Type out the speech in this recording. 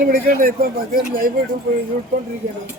വിളിക്കണ്ട, ഇപ്പൊ ലൈവ് ഇട്ടോണ്ടിരിക്കുകയാണ്.